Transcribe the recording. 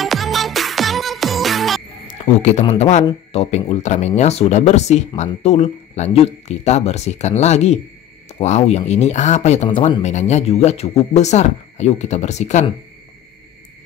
Oke teman-teman, topeng Ultraman-nya sudah bersih, mantul. Lanjut kita bersihkan lagi. Wow, yang ini apa ya teman-teman? Mainannya juga cukup besar. Ayo kita bersihkan.